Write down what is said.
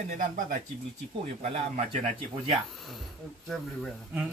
န့ၣ်ဒၣ်နဘၣ်သးစံးဘျုးစံးဖှိၣ်က့ၤပှၤလၢအမၤစၢၤနၤစဲးဖိဧါ. စံးဘျုးဝဲ.